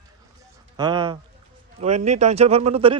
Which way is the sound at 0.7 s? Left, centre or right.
Centre.